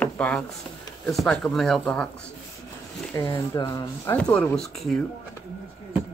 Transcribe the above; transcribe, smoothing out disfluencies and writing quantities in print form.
Box. It's like a mailbox. And I thought it was cute.